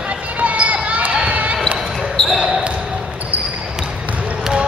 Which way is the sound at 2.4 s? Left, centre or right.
Centre.